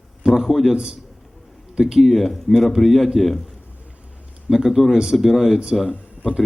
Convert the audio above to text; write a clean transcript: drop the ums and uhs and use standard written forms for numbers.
Проходят такие мероприятия, на которые собираются.